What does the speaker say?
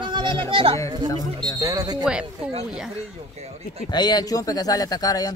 Huepuya. Ahí es el chumpe que sale a atacar allá.